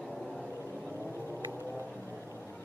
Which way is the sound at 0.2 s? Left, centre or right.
Centre.